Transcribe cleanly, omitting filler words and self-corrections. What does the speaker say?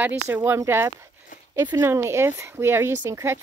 Bodies are warmed up, if and only if we are using correct